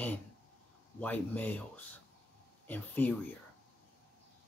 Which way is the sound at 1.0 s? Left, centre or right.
Centre.